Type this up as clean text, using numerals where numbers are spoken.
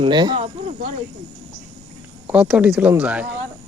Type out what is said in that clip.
কতটি তুলন যায়?